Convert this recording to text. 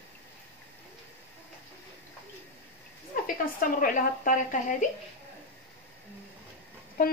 صافي كنستمروا على هاد الطريقة هذه.